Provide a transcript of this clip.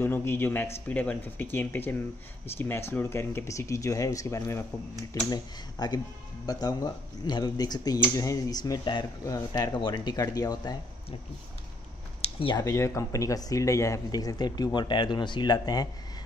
दोनों की जो मैक्स स्पीड है 150 kmph है। इसकी max load carrying capacity जो है उसके बारे में मैं आपको डिटेल में आगे बताऊंगा। यहाँ पे देख सकते हैं ये जो है इसमें टायर का वारंटी कार्ड दिया होता है। यहाँ पे जो है कंपनी का सील्ड है, यहाँ पे देख सकते हैं ट्यूब और टायर दोनों सील्ड आते हैं।